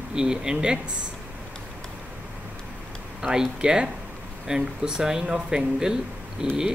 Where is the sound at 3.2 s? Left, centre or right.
Centre.